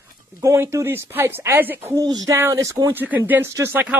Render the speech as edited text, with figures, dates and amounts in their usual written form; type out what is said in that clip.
Going through these pipes, as it cools down, it's going to condense just like how